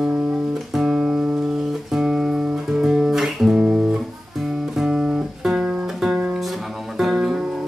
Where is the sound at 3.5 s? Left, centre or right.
Centre.